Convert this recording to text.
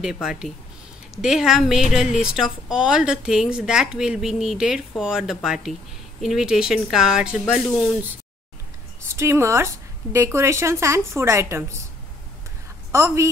Party. They have made a list of all the things that will be needed for the party. Invitation cards, balloons, streamers, decorations and food items. A